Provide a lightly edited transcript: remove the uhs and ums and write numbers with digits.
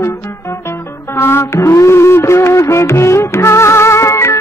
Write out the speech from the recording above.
आँखों ने जो है देखा।